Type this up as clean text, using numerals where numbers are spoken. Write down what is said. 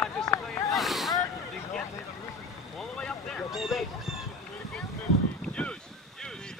Just a million times. Then get there. All the way up there. Please. Use.